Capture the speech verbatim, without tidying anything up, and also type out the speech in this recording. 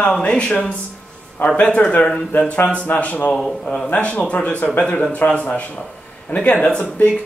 Nations are better than, than transnational, uh, national projects are better than transnational. And again, that's a big